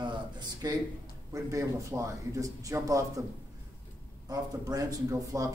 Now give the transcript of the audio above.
escape, wouldn't be able to fly. You just jump off the branch and go flop.